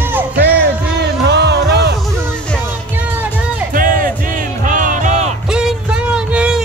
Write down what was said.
퇴진하라! 윤석열을 퇴진하라! 김건희.